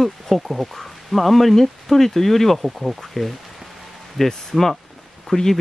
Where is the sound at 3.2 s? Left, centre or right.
Centre.